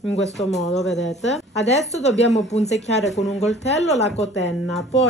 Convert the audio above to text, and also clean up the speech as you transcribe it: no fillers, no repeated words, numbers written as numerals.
In questo modo, vedete? Adesso dobbiamo punzecchiare con un coltello la cotenna, poi